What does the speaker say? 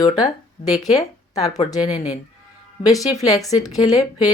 ভিডিওটা দেখে তারপর জেনে নিন। বেশি ফ্ল্যাক্সিড খেলে।